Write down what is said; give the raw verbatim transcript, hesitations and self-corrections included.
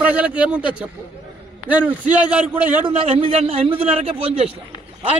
ప్రజలకు ఏముంటుంది చెప్పు. నేను సిఐ గారికి కూడా ఏడున్నర ఎనిమిది ఎనిమిదిన్నరకే ఫోన్ చేసిన. ఆయన.